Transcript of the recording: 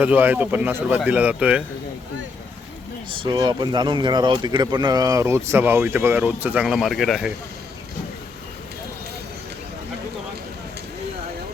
जो आहे तो 50 रुपयात दिला जातोय. सो आपण जाणून घेणार आहोत इकडे पण रोजचा भाव. इथे बघा, रोजचं चांगलं मार्केट आहे.